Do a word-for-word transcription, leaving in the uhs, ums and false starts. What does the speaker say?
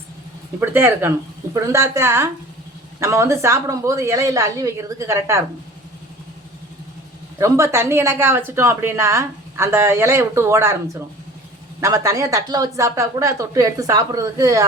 இப்படித்தான் இருக்கணும். இப்படி இருந்தால் தான் நம்ம வந்து சாப்பிடும்போது இலையில அள்ளி வைக்கிறதுக்கு கரெக்டாக இருக்கும். ரொம்ப தண்ணி எனக்காக வச்சுட்டோம் அப்படின்னா அந்த இலையை விட்டு ஓட ஆரம்பிச்சிடும். நம்ம தனியாக தட்டில் வச்சு சாப்பிட்டா கூட தொட்டு எடுத்து சாப்பிட்றதுக்கு.